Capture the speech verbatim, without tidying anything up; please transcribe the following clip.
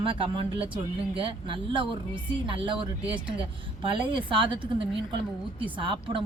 கமெண்டில் சொல்லுங்க. நல்ல ஒரு ருசி, நல்ல ஒரு டேஸ்ட்டுங்க. பழைய சாதத்துக்கு இந்த மீன் குழம்பு ஊற்றி சாப்பிடும்.